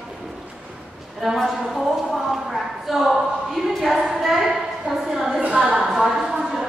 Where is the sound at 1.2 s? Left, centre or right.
Centre.